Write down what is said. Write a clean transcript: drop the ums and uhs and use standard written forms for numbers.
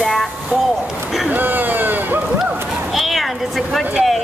That goal. And it's a good day.